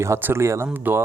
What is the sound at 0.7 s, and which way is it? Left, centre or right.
Speech, right.